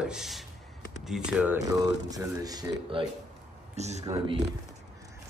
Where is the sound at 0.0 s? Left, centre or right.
Centre; by 4.0 s right.